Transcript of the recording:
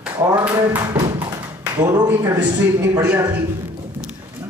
और दोनों की केमिस्ट्री इतनी बढ़िया थी।